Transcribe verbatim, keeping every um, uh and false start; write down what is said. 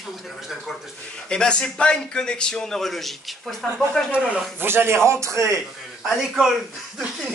A través del córtex cerebral. Eh bien, c'est pas une connexion neurologique. Pues tampoco es neurológico. Vous allez rentrer à l'école de